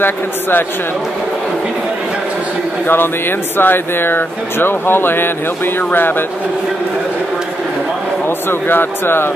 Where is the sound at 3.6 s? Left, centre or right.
Left.